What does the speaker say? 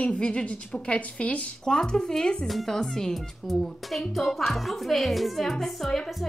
Em vídeo de, tipo, catfish 4 vezes. Então, assim, tipo... Tentou 4 vezes ver a pessoa e a pessoa